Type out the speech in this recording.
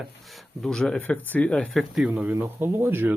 Дуже ефективно він охолоджує.